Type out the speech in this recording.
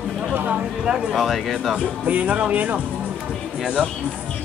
Okay, ganito. Yellow raw, yellow. Yellow?